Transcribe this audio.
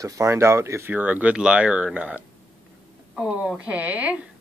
To find out if you're a good liar or not. Okay.